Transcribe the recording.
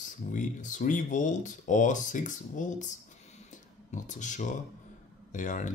3 volt or 6 volts, not so sure. They are in